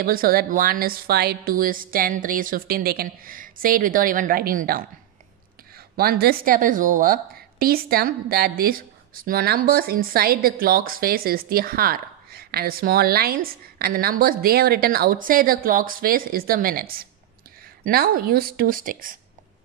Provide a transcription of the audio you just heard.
So that 1 is 5, 2 is 10, 3 is 15, they can say it without even writing down. Once this step is over, teach them that these small numbers inside the clock's face is the hour, and the small lines and the numbers they have written outside the clock's face is the minutes. Now use two sticks.